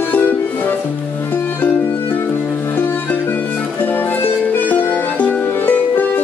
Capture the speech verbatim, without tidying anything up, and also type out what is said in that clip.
(no speech)